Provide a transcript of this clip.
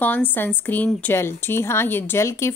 Sunscreen gel. जी हाँ, ये jail के